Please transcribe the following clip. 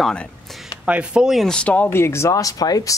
On it. I fully installed the exhaust pipes.